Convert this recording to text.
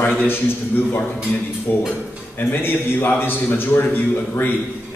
Right issues to move our community forward. And many of you, obviously a majority of you, agreed.